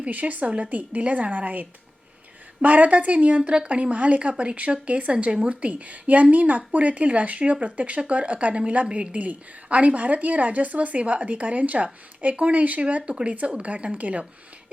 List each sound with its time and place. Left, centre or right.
0.0 s speech: right